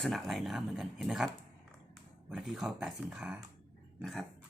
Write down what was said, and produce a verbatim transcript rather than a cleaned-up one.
ษณะลายน้ำเหมือนกันเห็นไหมครับ เวลาที่เขาแปะสินค้า นะครับ